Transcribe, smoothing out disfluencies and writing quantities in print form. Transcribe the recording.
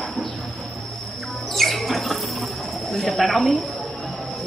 Đừng chụp tại đâu miếng.